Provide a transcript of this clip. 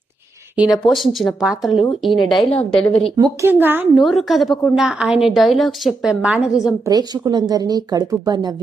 ఈయన పోషించిన పాత్రలు, ఈయన డైలాగ్ డెలివరీ, ముఖ్యంగా నోరు కదపకుండా ఆయన డైలాగ్స్ చెప్పే మేనరిజం ప్రేక్షకులందరినీ కడుపుబ్బా.